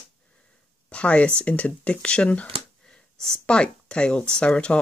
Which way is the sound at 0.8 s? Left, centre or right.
Left.